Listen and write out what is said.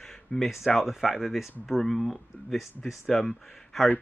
miss out the fact that this Harry.